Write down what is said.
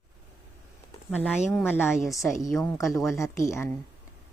Malayong malayo sa iyong kaluwalhatian.